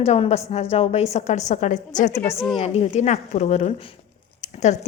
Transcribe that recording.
जाऊन बसणार? जाऊबाई सकाळ सकाळच्याच बसनी आली होती नागपूरवरून. तर.